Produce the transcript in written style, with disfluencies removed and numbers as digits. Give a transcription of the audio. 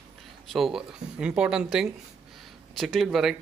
So important thing, cichlid